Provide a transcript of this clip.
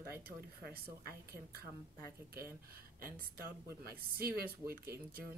July 31st, so I can come back again and start with my serious weight gain journey.